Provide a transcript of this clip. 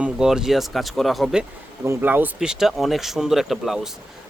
Gorgeous কাজ করা হবে এবং ব্লাউজ পিসটা অনেক সুন্দর একটা ব্লাউজ।